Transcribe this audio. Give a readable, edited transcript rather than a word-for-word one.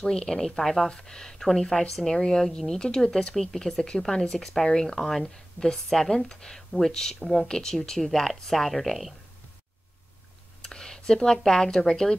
In a 5 off 25 scenario, you need to do it this week because the coupon is expiring on the 7th, which won't get you to that Saturday. Ziploc bags are regularly